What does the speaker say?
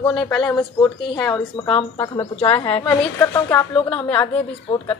लोगों ने पहले हमें सपोर्ट की है और इस मकाम तक हमें पहुँचाया है। मैं उम्मीद करता हूँ कि आप लोग ना हमें आगे भी सपोर्ट करते।